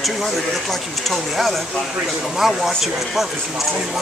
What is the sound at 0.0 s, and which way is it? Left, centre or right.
Speech, centre.